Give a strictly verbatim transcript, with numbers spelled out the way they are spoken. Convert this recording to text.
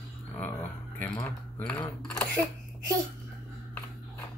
Uh-oh. Came off. Put it on.